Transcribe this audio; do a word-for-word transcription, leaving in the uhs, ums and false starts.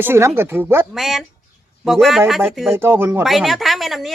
ซื้อน้ำก็ถือเบิด แมนบอกว่า ใบใบ ถ้าสิถือ ใบเก่าเพิ่นงวด ใบแนวทางแม่น้ำนี้